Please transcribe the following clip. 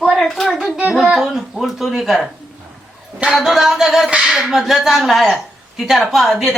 पोरं थोडं दूध दे गं. उलटून उलटून हे करा त्याला दूध. आमच्या घरचं मधलं चांगलं आहे, ती त्याला देते.